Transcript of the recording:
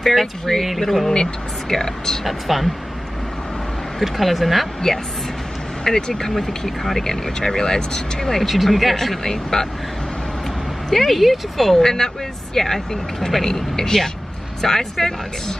Very cute little knit skirt. That's really cool. That's fun. Good colours in that. Yes. And it did come with a cute cardigan, which I realised too late, unfortunately. Which you didn't get. But yay. Beautiful. And that was, yeah, I think 20-ish. Yeah. So I spent That's the bargain.